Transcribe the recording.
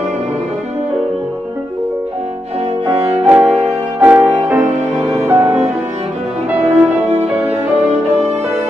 (no speech)